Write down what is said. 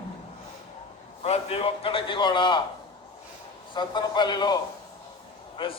ప్రతి ఒక్కడికి కూడా సత్తెనపల్లిలో ప్రెస్.